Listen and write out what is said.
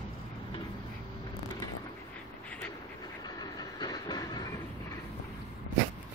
(no speech)